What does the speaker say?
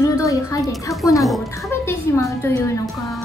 鋭い歯でタコなどを食べてしまうというのか。